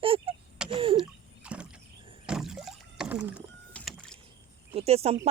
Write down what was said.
Kuv tias xam.